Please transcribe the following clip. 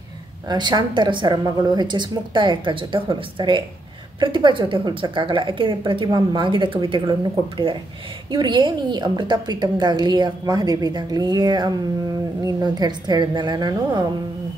ಶಾಂತರಸರ ಮಗಳು HS ಮುಕ್ತಾಯಕ್ಕ ಜೊತೆ ಹೋಲಿಸ್ತಾರೆ. ಪ್ರತಿಭಾ ಜೊತೆ ಹೋಲ್ಸೋಕ್ಕಾಗಲ್ಲ, ಯಾಕೆಂದರೆ ಪ್ರತಿಭಾ ಮಾಗಿದ ಕವಿತೆಗಳನ್ನು ಕೊಟ್ಬಿಟ್ಟಿದ್ದಾರೆ. ಇವ್ರು ಏನು ಈ ಅಮೃತ ಪ್ರೀತಮ್ದಾಗಲಿ, ಅಕ್ಕಮಹಾದೇವಿದಾಗಲಿ, ಇನ್ನೊಂದು ಹೇಳಿದ್ನಲ್ಲ ನಾನು.